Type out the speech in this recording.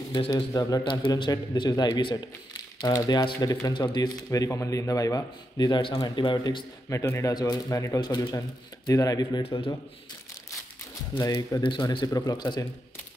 This is the blood transfusion set. This is the IV set. They ask the difference of these very commonly in the viva. These are some antibiotics, metronidazole, mannitol solution. These are IV fluids also. Like this one is ciprofloxacin.